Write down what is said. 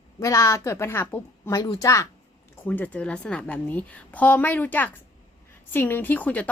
เวลาเกิดปัญหาปุ๊บไม่รู้จัก คุณจะเจอลักษณะแบบนี้ พอไม่รู้จัก สิ่งหนึ่งที่คุณจะ